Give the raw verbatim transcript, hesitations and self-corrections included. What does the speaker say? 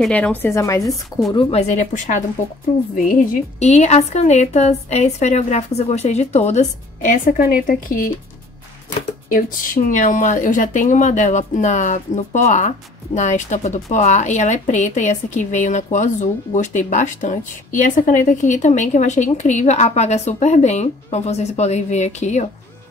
Ele era um cinza mais escuro, mas ele é puxado um pouco pro verde. E as canetas é, esferográficas eu gostei de todas. Essa caneta aqui, eu tinha uma, eu já tenho uma dela na, no Poá, na estampa do Poá, e ela é preta, e essa aqui veio na cor azul, gostei bastante. E essa caneta aqui também, que eu achei incrível, apaga super bem, como vocês podem ver aqui, ó.